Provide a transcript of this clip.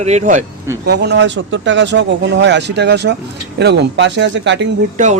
Rate হয়, কখনো হয় 70 টাকা শ, কখনো হয় 80 টাকা শ, এরকম। পাশে আছে কাটিং ভুট্টা।